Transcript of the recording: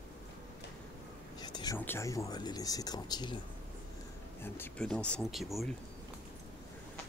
Il y a des gens qui arrivent, on va les laisser tranquilles. Il y a un petit peu d'encens qui brûle.